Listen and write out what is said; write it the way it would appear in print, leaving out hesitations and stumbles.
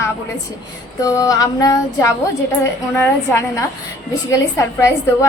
বলেছি। তো আমরা যাব, যেটা ওনারা জানে না, বেসিক্যালি সারপ্রাইজ দেবো।